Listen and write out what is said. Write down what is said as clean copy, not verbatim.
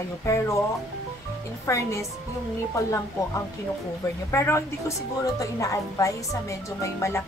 Pero, in fairness, yung nipple lang po ang kino-cover nyo. Pero, hindi ko siguro to ina-advise sa medyo may malaki.